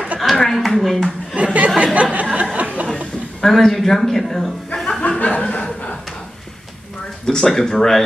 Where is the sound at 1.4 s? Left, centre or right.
Right.